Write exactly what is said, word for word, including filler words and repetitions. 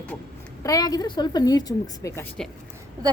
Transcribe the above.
Dry ಆಗಿದ್ರೆ ಸ್ವಲ್ಪ ನೀರು ಚುಮುಕಿಸ್ಬೇಕಷ್ಟೇ.